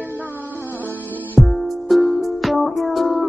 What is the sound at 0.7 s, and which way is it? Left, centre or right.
Music, left.